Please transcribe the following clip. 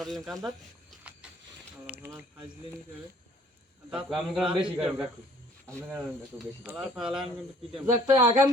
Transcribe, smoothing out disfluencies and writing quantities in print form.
কান্দাত আল্লাহ ফাইজলামি করে। কাকু, আপনি বেশি করেন কাকু, আপনি করেন কাকু বেশি। আল্লাহ ফালান কিন্তু পিটাম। যাক, তাই আগামী।